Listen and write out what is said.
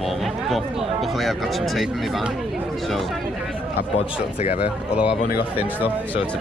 Warm up, but luckily I've got some tape in my van, so I bodged something together. Although I've only got thin stuff, so it's a